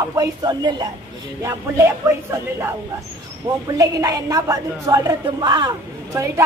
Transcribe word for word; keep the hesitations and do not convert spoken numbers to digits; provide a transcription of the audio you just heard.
போய் சொல்லல, என் பிள்ளைய போய் சொல்லல. அவங்க உன் பிள்ளைக்கு நான் என்ன பதில் சொல்றதுமா சொல்லிட்டு.